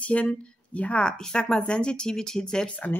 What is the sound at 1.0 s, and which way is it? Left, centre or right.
Speech, left.